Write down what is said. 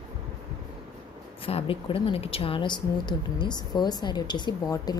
Fabric కూడా మనకి చాలా స్మూత్ ఉంటుంది. ఫస్ట్ శారీ వచ్చేసి బాటిల్.